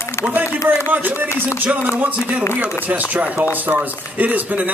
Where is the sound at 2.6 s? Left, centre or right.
Right.